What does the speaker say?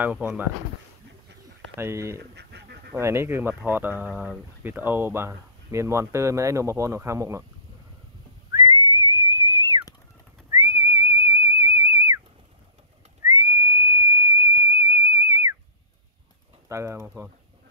បងប្អូនបាទហើយថ្ងៃនេះគឺមកថតវីដេអូបាទមានមន់ទើមានអីនោះបងប្អូននៅខាងមុខនោះទៅបងប្អូន។